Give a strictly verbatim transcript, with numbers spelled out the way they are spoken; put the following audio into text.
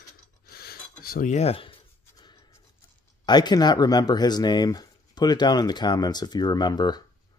So yeah. I cannot remember his name. Put it down in the comments if you remember.